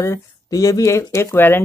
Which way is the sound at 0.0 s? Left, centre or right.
Left.